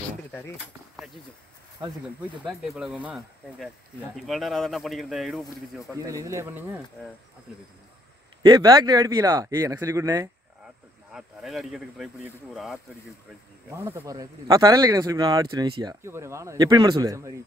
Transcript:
வாழ்த்துக்கள். போயிட்டு பேக் டே பழகுமா? எங்க இவ்வளவு நேரம் அதை என்ன பண்ணிக்கிறேன், இடுப்பு பிடிச்சிக்கிச்சு உட்காந்து. இதுலயே பண்ணீங்க? ஆத்துல போய் பண்ணுங்க. ஏய் பேக் டைவ் அடிப்பீங்களா? ஏய் எனக்கு சொல்லி கொடுனே. நான் தரையில அடிக்கிறதுக்கு ட்ரை பண்ணிக்கிட்டு ஒரு ஆத்து அடிக்கிறதுக்கு ட்ரை பண்ணிக்கிறேன். வானத்தை பாரு எப்படி. நான் தரையில எனக்கு சொல்லி நான் அடிச்சிடுவேன் ஈஸியா. இருக்கு பாரு வானம். எப்படி மட்டும் சொல்லு. மாதிரி.